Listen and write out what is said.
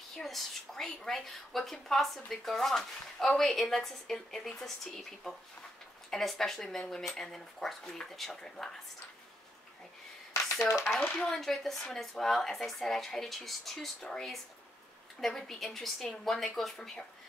Here, this is great, right? What can possibly go wrong? Oh wait, it leads us to eat people, and especially men, women, and then of course we eat the children last. Right? So I hope you all enjoyed this one as well. As I said, I try to choose two stories that would be interesting. One that goes from